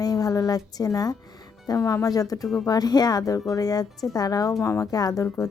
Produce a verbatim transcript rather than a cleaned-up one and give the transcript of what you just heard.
ভালো লাগছে না। তা মামা যতটুকু পারে আদর করে যাচ্ছে, তারাও মামাকে আদর করছে।